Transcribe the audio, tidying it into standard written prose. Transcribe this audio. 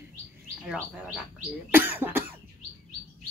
Loke ora gelem.